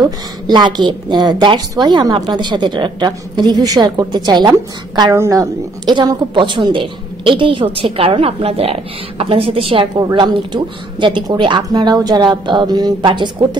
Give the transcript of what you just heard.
লাগে। That's why আমি আপনাদের সাথে এটার একটা রিভিউ শেয়ার করতে চাইলাম, কারণ এটা আমার খুব পছন্দের। এটাই হচ্ছে কারণ, আপনাদের সাথে শেয়ার করলাম একটু, যাতে করে আপনারাও যারা পারচেস করতে